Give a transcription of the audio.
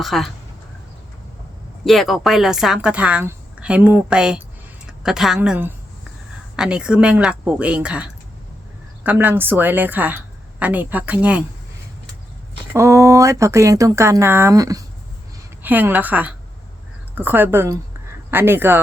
ค่ะ แยกออกไปแล้วสามกระถาง ให้หมู่ไปกระถางหนึ่ง อันนี้คือแมงลักปลูกเองค่ะกำลังสวยเลยค่ะ อันนี้ผักขะแยง โอ้ยผักขะแยงต้องการน้ำแห้งแล้วค่ะ ก็ค่อยเบิงอันนี้ก็